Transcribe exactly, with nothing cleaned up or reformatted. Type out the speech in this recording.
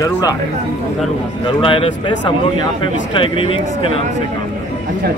गरुड़ा है, गरुड़ा एरोस्पेस। हम लोग यहाँ पे विस्टा एग्रीविंग्स के नाम से काम करते हैं। अच्छा।